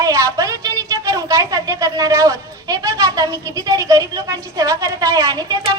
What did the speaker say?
आहे. आपण उच्च नीच करून काय साध्य करणार आहोत? हे बघ, आता मी कितीतरी गरीब लोकांची सेवा करत आहे आणि त्याचा.